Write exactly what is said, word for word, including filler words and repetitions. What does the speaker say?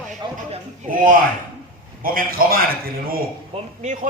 ห่วยบ่แม่นเขามาเนี่ยติละลูก ผมมีคน